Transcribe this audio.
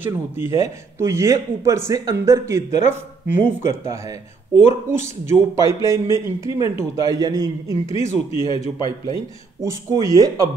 होती है तो ये ऊपर से अंदर की तरफ मूव करता है और उस जो पाइपलाइन में इंक्रीमेंट होता है यानी इंक्रीज होती है जो पाइपलाइन, उसको ये।